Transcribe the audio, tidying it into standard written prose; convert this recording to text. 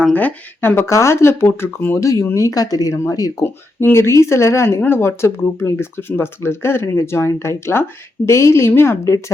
நம்ம காதில் போட்டிருக்கும் போது யூனிக்காக தெரிகிற மாதிரி இருக்கும். நீங்கள் ரீசெலராக இருந்தீங்கன்னா WhatsApp group link description பாக்ஸில் இருக்குது, அதில் நீங்கள் ஜாயின் ஆகிக்கலாம். டெய்லியுமே அப்டேட்ஸ்.